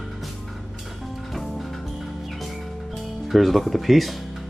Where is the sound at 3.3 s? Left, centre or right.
Centre.